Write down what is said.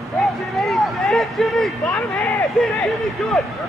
Sit, Jimmy! Sit, Jimmy! Bottom hand! Sit, Jimmy, good!